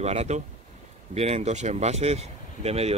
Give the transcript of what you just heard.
Barato. Vienen dos envases de medio.